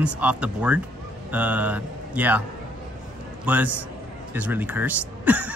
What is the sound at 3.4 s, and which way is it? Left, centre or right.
Speech, centre.